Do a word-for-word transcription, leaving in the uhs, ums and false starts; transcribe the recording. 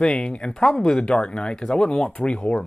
Thing, and probably The Dark Knight, because I wouldn't want three horror